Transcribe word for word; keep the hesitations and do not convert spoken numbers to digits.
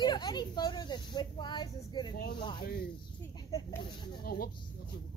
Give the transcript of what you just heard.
You know, any photo that's width-wise is gonna be Farmer wide. James. Oh, whoops. That's a